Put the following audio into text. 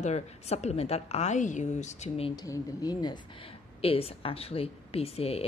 Supplement that I use to maintain the leanness is actually BCAA.